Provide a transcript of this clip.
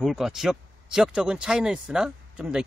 좋을 것 같아요. 지역적인 차이는 있으나 좀 더.